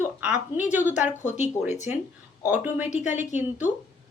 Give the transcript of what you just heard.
আপনি যেহেতু তার ক্ষতি করেছেন, অটোমেটিক্যালি কিন্তু।